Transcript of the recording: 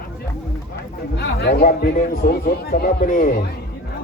รางวัลที่หนึ่งสูงสุดสำหรับปีนี้